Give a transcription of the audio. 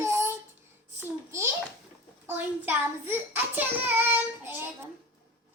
Evet. Şimdi oyuncağımızı açalım. Açalım. Evet.